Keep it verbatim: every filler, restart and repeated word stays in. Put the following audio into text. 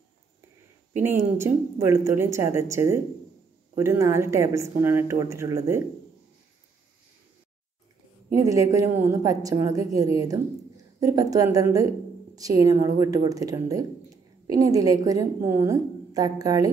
പിന്നെ ഇഞ്ചും വെളുത്തുള്ളിയും ചതച്ചത് ഒരു നാല് ടേബിൾ സ്പൂണാണ് ഇട്ട് കൊടുത്തിട്ടുള്ളത്. ഇനി ഇതിലേക്കൊരു മൂന്ന് പച്ചമുളക് കീറിയതും ഒരു പത്ത് പന്ത്രണ്ട് ചീനമുളകും ഇട്ട് കൊടുത്തിട്ടുണ്ട്. പിന്നെ ഇതിലേക്കൊരു മൂന്ന് തക്കാളി.